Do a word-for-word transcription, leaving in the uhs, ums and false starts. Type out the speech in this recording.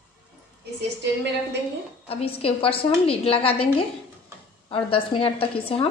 इस स्टैंड में रख देंगे। अब इसके ऊपर से हम लीड लगा देंगे और दस मिनट तक इसे हम।